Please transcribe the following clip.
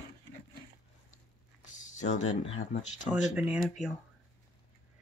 Still didn't have much Oh, the attention. banana peel.